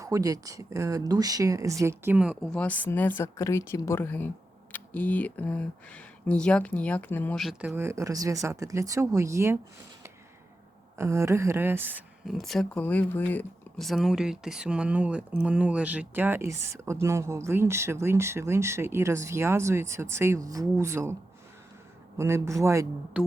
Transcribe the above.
Ходять душі, з якими у вас не закриті борги. І ніяк-ніяк не можете ви розв'язати. Для цього є регрес. Це коли ви занурюєтесь у минуле життя із одного в інше, в інше, в інше, і розв'язується цей вузол. Вони бувають.